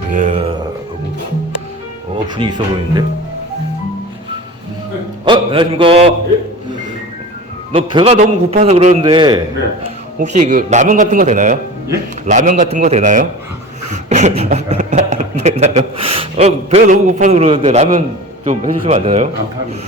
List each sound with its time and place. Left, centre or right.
0.1 s speech: right
2.2 s a man's voice: centre
5.2 s a sound: centre
7.7 s a man's voice: centre